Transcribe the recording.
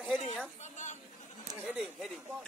Heading ya. Heading, heading.